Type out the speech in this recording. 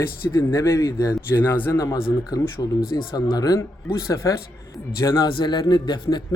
Mescid-i Nebevi'de cenaze namazını kılmış olduğumuz insanların bu sefer cenazelerini defnetme.